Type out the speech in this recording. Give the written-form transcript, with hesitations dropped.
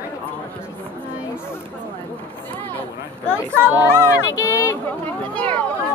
Nice. Go, Nice ball. Nikki.